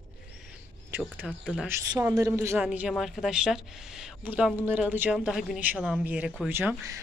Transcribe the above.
Çok tatlılar. Şu soğanlarımı düzenleyeceğim arkadaşlar. Buradan bunları alacağım. Daha güneş alan bir yere koyacağım.